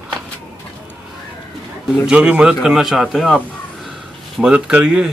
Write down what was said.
जो भी मदद करना चाहते हैं आप मदद करिए।